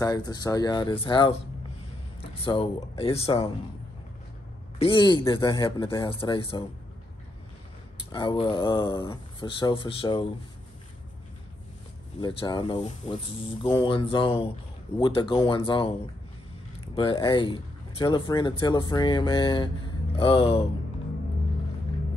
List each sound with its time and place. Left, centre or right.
0.0 s speech: centre
2.4 s speech: centre
4.7 s speech: centre
8.1 s speech: centre
12.2 s speech: centre
16.9 s speech: centre